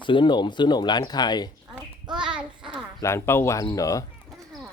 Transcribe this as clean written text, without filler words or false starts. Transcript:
ซื้อหนมซื้อหนมร้านใคร ว่านค่ะ ร้านป้าวันเหรอ ค่ะ